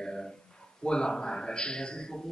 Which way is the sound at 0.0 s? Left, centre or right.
Centre.